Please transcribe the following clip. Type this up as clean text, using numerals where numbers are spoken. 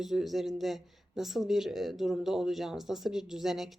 Üzerinde nasıl bir durumda olacağımız, nasıl bir düzenek.